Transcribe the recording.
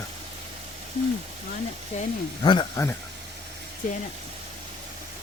ആന, ചേനയാണ്. ആന ആന. ചേന.